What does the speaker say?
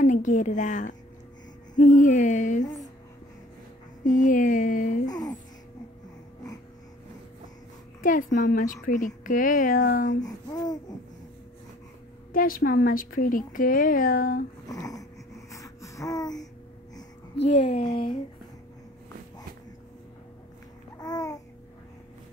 To get it out. Yes. Yes. That's mama's pretty girl. That's mama's pretty girl. Yes.